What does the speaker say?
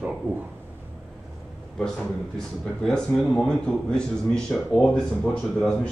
Baš sam ga napisao. Dakle, ja sam u jednom momentu već razmišljao, ovde sam počeo da razmišljam.